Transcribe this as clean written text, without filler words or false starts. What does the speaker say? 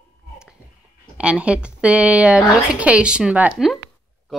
And hit the notification button.